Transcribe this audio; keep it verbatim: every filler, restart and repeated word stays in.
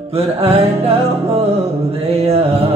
But I know who they are.